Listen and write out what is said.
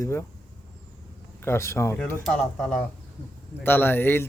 দিব। কাজ সমাপ্ত। এটা হলো তালা, তালা। তালা এই।